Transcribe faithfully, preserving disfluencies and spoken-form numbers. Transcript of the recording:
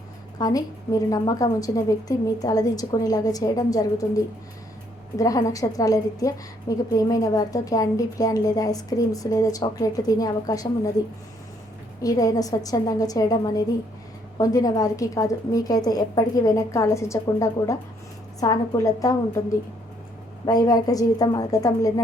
కానీ మీరు నమ్మకం ఉంచిన వ్యక్తి మీ తలదించుకునేలాగా చేయడం జరుగుతుంది. గ్రహ నక్షత్రాల రీత్యా మీకు ప్రియమైన వారితో క్యాండీ ప్లాన్ లేదా ఐస్ క్రీమ్స్ లేదా చాక్లెట్లు తినే అవకాశం ఉన్నది. ఏదైనా స్వచ్ఛందంగా చేయడం అనేది పొందిన వారికి కాదు, మీకైతే ఎప్పటికీ వెనక్కి ఆలోచించకుండా కూడా సానుకూలత ఉంటుంది. వైవాహిక జీవితం గతంలో.